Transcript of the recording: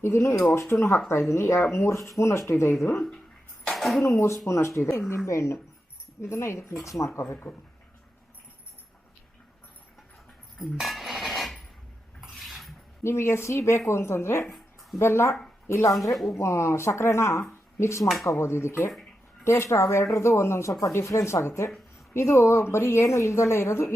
ಇದನ್ನು ಅಷ್ಟನ್ನು ಹಾಕ್ತಾಯಿದ್ದೀನಿ. 3 ಸ್ಪೂನಷ್ಟಿದೆ ಇದು. ಇದನ್ನು 3 ಸ್ಪೂನಷ್ಟಿದೆ. ನಿಂಬೆಹಣ್ಣು ಇದನ್ನು ಇದಕ್ಕೆ ಮಿಕ್ಸ್ ಮಾಡ್ಕೋಬೇಕು. ನಿಮಗೆ ಸಿಹಿ ಬೇಕು ಅಂತಂದರೆ ಬೆಲ್ಲ ಇಲ್ಲ ಅಂದರೆ ಸಕ್ಕರೆನ ಮಿಕ್ಸ್ ಮಾಡ್ಕೋಬೋದು ಇದಕ್ಕೆ. ಟೇಸ್ಟ್ ಅವೆರಡರದ್ದು ಒಂದೊಂದು ಸ್ವಲ್ಪ ಡಿಫ್ರೆನ್ಸ್ ಆಗುತ್ತೆ. ಇದು ಬರೀ ಏನು ಇಲ್ದಲೇ ಇರೋದು.